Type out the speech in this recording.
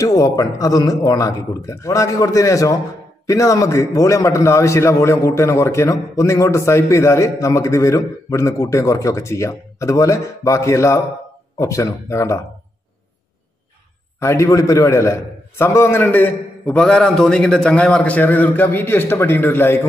To open അതൊന്ന് on ആക്കി കൊടുക്കുക. ഓൺ ആക്കി കൊടുത്തതിന് ശേഷം പിന്നെ നമുക്ക് വോളിയം ബട്ടന്റെ ആവശ്യമില്ല. വോളിയം കൂട്ടാനോ കുറയ്ക്കാനോ ഒന്നിങ്ങോട്ട് സ്വൈപ്പ് ചെയ്താൽ നമുക്കിത് വരും. ഇവിടുന്ന് കൂട്ടുകയും കുറയ്ക്കുകയൊക്കെ ചെയ്യാം. അതുപോലെ ബാക്കി എല്ലാ ഓപ്ഷനും കണ്ട അടിപൊളി പരിപാടിയല്ലേ? സംഭവം എങ്ങനെയുണ്ട്? ഉപകാരം തോന്നിക്കിന്റെ ചങ്ങായിമാർക്ക് ഷെയർ ചെയ്ത് കൊടുക്കുക. വീഡിയോ ഇഷ്ടപ്പെട്ടിട്ട് ഒരു ലൈക്കും.